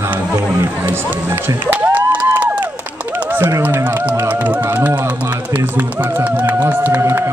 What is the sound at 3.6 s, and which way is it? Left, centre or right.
Speech, right.